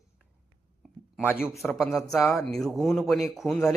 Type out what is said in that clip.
माजी उपसरपंचांचा निर्घृणपणे खून झाले.